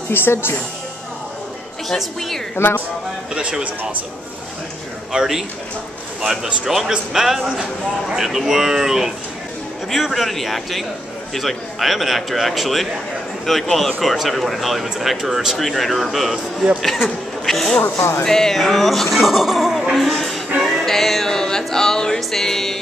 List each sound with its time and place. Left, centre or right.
0.1 s speech: left
1.9 s speech: centre
2.5 s speech: left
3.3 s speech: centre
5.1 s speech: centre
17.9 s speech: left
18.2 s a sound: centre